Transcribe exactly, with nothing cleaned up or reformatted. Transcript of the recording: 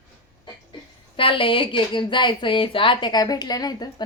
चाललंय एक एक जायचं यायचं. आत्या काय भेटल्या नाही तर. पण.